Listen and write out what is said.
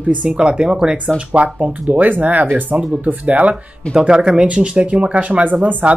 Pi 5 ela tem uma conexão de 4.2, né, a versão do Bluetooth dela, então teoricamente a gente tem aqui uma caixa mais avançada.